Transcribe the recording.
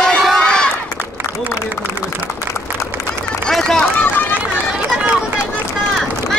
どうもありがとうございました。ありがとうございました。